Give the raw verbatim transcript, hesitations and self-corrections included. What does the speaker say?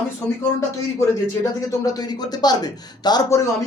আমি সমীকরণটা তৈরি করে দিয়েছি, এটা থেকে তোমরা তৈরি করতে পারবে। তারপরেও আমি।